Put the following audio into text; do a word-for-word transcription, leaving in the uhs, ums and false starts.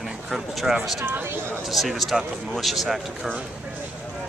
An incredible travesty uh, to see this type of malicious act occur.